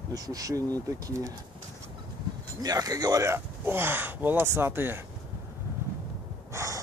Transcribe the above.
Ощущения такие, мягко говоря, волосатые.